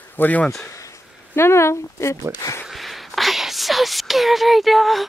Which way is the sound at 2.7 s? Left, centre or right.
Centre.